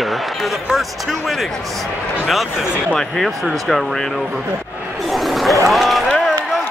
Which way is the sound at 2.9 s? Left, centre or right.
Centre.